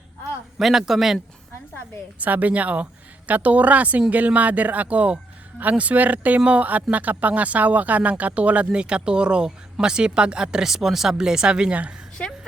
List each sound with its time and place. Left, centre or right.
0.6 s a man's voice: centre
2.1 s speech: right
12.2 s a woman's voice: centre